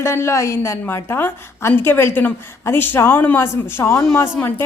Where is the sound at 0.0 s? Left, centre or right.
Left.